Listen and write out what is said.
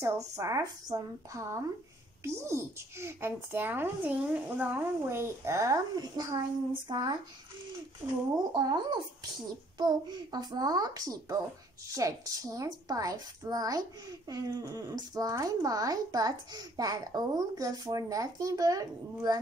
So far from Palm Beach and sounding long way up high in the sky, who of all people should chance by fly by but that old good-for-nothing bird?